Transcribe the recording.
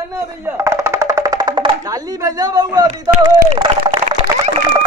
ना भैया, ताली बजा बउआ विदा होए।